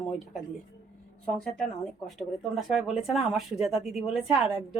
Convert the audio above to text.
ওই টাকা দিয়ে। সংসারটা না অনেক কষ্ট করে। তোমরা সবাই বলেছো না, আমার সুজাতা দিদি বলেছে, আর একজন।